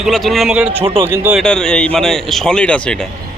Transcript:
এগুলো তুলনামূলক এটা ছোটো, কিন্তু এটার এই মানে সলিড আছে এটা।